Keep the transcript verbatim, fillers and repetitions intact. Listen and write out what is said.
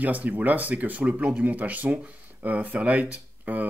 Dire à ce niveau-là, c'est que sur le plan du montage son, euh, Fairlight euh,